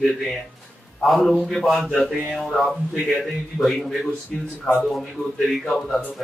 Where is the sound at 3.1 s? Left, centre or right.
Centre.